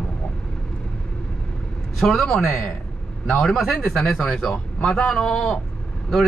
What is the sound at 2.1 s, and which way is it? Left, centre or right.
Speech, centre.